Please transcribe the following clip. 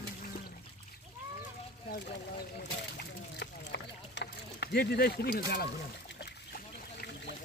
যেটি যাই সেদিকে জ্বালা ঘুরে।